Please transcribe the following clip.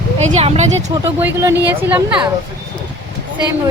এই যে আমরা যে ছোট বইগুলো নিয়েছিলাম না, সেম।